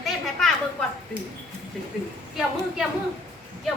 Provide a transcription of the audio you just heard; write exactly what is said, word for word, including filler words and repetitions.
เต้นให้ป้าเบิ่งก่อนตึงตึงตึงเกี่ยวมือเกี่ยวมือเกี่ยว